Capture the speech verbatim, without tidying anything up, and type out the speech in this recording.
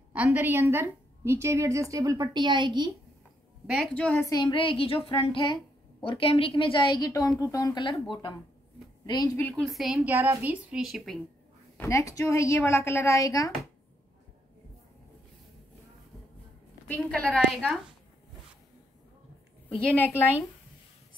अंदर ही अंदर, नीचे भी एडजस्टेबल पट्टी आएगी। बैक जो है सेम रहेगी जो फ्रंट है, और कैमरिक में जाएगी tone to tone colour bottom. Range बिल्कुल सेम ग्यारह बीस, free shipping. Next जो है ये वाला कलर आएगा, पिंक कलर आएगा। ये नेकलाइन।